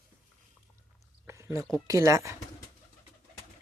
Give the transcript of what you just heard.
ಇನ್ನು ಕುಕ್ಕಿಲ್ಲ.